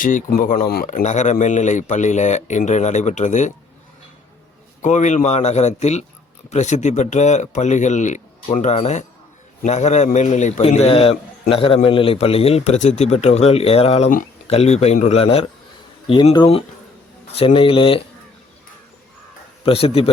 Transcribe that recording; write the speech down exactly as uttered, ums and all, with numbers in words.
கும்பகோணம் நகர மேல்நிலைப் பள்ளியில் இன்று நடைபெற்றது. கோவில் மாநகரத்தில் பிரசித்தி பெற்ற பள்ளிகள் ஒன்றான நகர மேல்நிலைப் பள்ளி. இந்த நகர மேல்நிலைப் பள்ளியில் பிரசித்தி பெற்றவர்கள் ஏராளம் கல்வி பயின்றுள்ளனர். இன்றும் சென்னையிலே பிரசித்தி.